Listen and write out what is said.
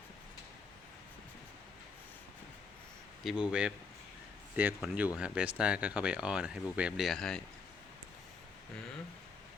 กีบูเวฟ เลียขนอยู่ฮะเบสต้าก็เข้าไปอ้อนให้บูเวฟเลียให้